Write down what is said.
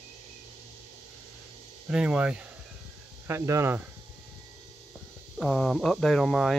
But anyway, hadn't done a update on my